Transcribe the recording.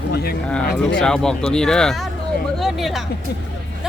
อ้าวลูกสาวบอกตัวนี้เด้อ มืออื่นนี่ล่ะ